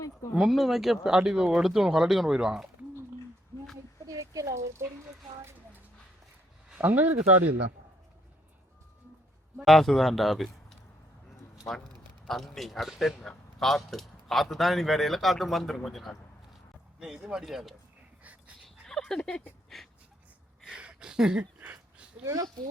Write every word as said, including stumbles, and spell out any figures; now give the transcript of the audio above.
முன்னு வைக்க அடி எடுத்து கலட்டி கொண்டு போயிடுவாங்க. இப்படி வைக்கல, ஒரு பெரிய சாடி. அங்கே இருக்கு சாடி எல்லாம். காசு தான் டாபி. மண், தண்ணி, அடுத்து என்ன? காத்து. காத்து தான். நீ வேற காத்து வந்துரும் கொஞ்ச நாள். நீ இது வடியாது.